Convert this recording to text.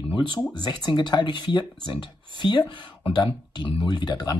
Die 0 zu. 16 geteilt durch 4 sind 4. Und dann die 0 wieder dran.